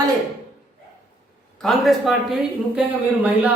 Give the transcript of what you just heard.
Congress party ముఖ్యంగా మీరు మహిళా.